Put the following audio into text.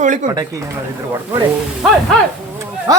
ಪಟಾಕಿ ಏನಾದ್ರು ಇದ್ರೆ.